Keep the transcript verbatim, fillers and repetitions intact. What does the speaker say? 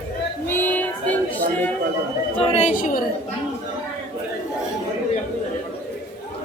मी तीनशे चौऱ्याऐंशीवर आहे.